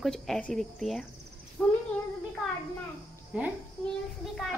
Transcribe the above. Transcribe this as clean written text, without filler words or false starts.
कुछ ऐसी दिखती है। मम्मी नेल्स भी काटना है। हैं? नेल्स भी काटना।